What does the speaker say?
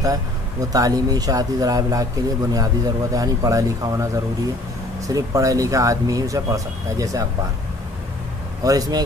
है वो तालीमी इशाअती ज़राए इबलाग़ के लिए बुनियादी ज़रूरत है, यानी पढ़ा लिखा होना ज़रूरी है। सिर्फ पढ़ा लिखा आदमी ही उसे पढ़ सकता है, जैसे अखबार। और इसमें।